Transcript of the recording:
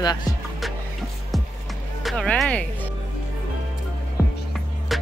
That. All right.